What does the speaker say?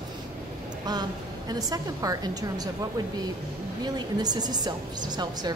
And the second part, in terms of what would be really, and this is a self-serving.